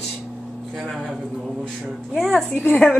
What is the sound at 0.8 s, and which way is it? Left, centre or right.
Speech, centre.